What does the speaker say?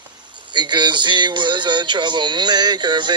Because he was a troublemaker.